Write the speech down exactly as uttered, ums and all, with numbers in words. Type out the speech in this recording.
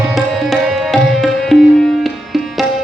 (no speech)